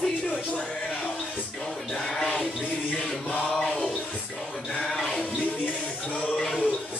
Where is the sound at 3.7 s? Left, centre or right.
Centre.